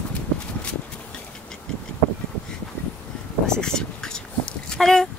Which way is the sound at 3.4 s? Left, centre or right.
Centre.